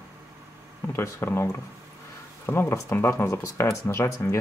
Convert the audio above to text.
Ну, то есть хронограф. Хронограф стандартно запускается нажатием.